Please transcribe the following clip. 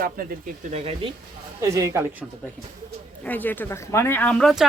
আপনাদেরকে একটু দেখাই দিই। এই যে এই কালেকশনটা দেখেন, এই যে এটা দেখেন, মানে আমরা।